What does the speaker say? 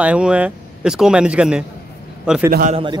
आए हुए हैं इसको मैनेज करने, और फिलहाल हमारी।